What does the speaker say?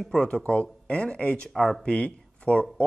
Protocol NHRP for